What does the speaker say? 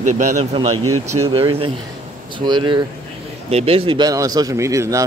They banned him from like YouTube, everything, Twitter. They basically banned all his social media. Now.